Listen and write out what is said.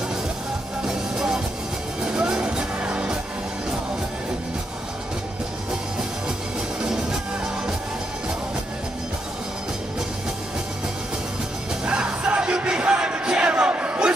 I saw you behind the camera.